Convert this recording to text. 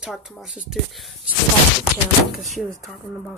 Talk to my sister. Just talk to Cam because she was talking about.